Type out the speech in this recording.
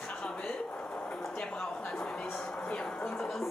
Kracher will, der braucht natürlich hier unsere